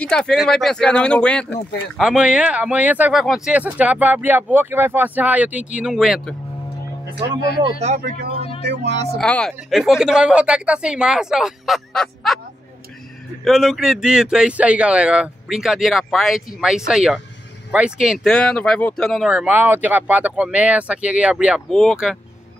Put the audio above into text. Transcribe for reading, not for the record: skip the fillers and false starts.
Quinta-feira não vai pescar não e não aguenta. Não pesca. Amanhã sabe o que vai acontecer? Essa tilápia vai abrir a boca e vai falar assim, ah, eu tenho que ir, não aguento. Eu só não vou voltar porque eu não tenho massa. Ah, ele falou que não vai voltar que tá sem massa, ó. Eu não acredito. É isso aí, galera. Brincadeira à parte, mas é isso aí, ó. Vai esquentando, vai voltando ao normal, a tilapada começa a querer abrir a boca.